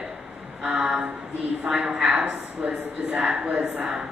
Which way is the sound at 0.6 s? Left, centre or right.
Right.